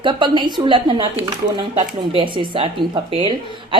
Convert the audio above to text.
Kapag naisulat na natin ito ng tatlong beses sa ating papel, ay